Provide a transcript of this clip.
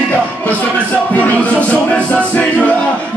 Kusomesa puluzo, somesa singular.